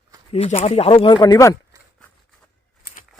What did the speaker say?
এই জায়গাটি আরো ভয়ঙ্কর নিবান।